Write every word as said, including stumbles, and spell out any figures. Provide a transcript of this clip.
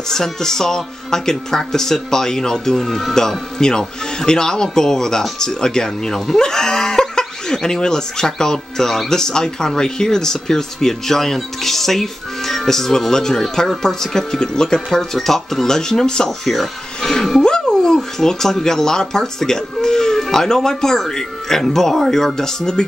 Sent the saw, I can practice it by, you know, doing the, you know, you know, I won't go over that again, you know. Anyway, let's check out uh, this icon right here. This appears to be a giant safe. This is where the legendary pirate parts are kept. You could look at parts or talk to the legend himself here. Woo! Looks like we got a lot of parts to get. I know my party, and boy, you are destined to be